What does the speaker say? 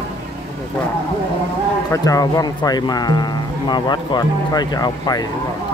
บอกว่า เขาจะเอาบั้งไฟมาวัดก่อนค่อยจะเอาไปหรือเปล่า